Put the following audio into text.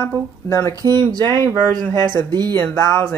Now the King James Version has a thee and thous.